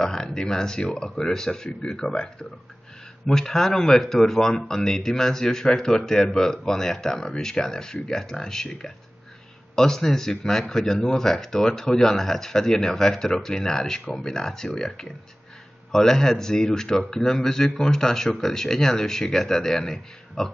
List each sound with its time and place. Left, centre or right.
0.0 s speech: centre